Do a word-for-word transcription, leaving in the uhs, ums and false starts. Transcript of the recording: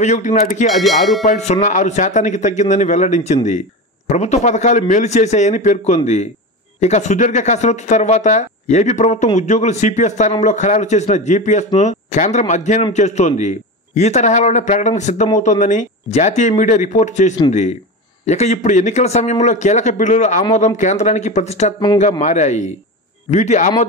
ఒకటి నాటికి అది ఆరు పాయింట్ సున్నా ఆరు శాతానికి తగ్గిందని వెల్లడించింది. ప్రభుత్వ పథకాలు మేలు చేశాయని పేర్కొంది. ఇక సుదీర్ఘ కసరత్తు తర్వాత ఏపీ ప్రభుత్వం ఉద్యోగులు సిపిఎస్ స్థానంలో ఖరారు చేసిన జీపీఎస్ను కేంద్రం అధ్యయనం చేస్తోంది. ఈ తరహాలోనే ప్రకటనకు సిద్ధమవుతోందని జాతీయ మీడియా రిపోర్ట్ చేసింది. ఇక ఇప్పుడు ఎన్నికల సమయంలో కీలక బిల్లుల ఆమోదం కేంద్రానికి ప్రతిష్టాత్మకంగా మారాయి. వీటి ఆమోదం.